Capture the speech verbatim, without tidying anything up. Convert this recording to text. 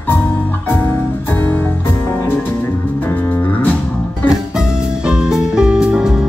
(no speech)